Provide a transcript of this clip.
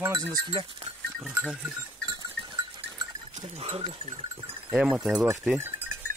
Φώναξαν τα σκυλιά. Αίματα εδώ αυτοί.